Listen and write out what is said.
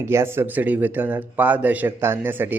Gas subsidy वितरणात पारदर्शकता आणण्यासाठी.